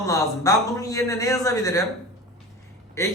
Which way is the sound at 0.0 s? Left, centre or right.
Centre.